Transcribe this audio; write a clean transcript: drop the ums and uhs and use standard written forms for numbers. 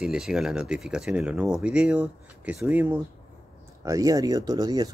Si les llegan las notificaciones de los nuevos videos que subimos a diario, todos los días.